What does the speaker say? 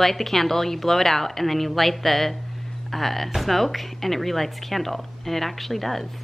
Light the candle, you blow it out, and then you light the smoke, and it relights the candle. And it actually does.